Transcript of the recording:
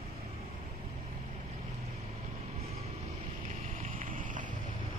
(no speech)